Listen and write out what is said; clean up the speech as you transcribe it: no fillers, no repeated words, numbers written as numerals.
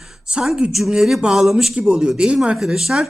Sanki cümleleri bağlamış gibi oluyor değil mi arkadaşlar?